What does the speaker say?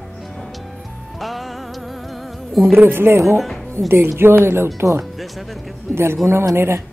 Un reflejo del yo del autor, de alguna manera.